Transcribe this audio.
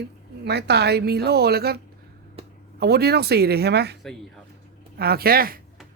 ไม้ตายมีโล่แล้วก็ อาวุธที่ต้องสี่เลยใช่ไหม สี่ครับ โอเค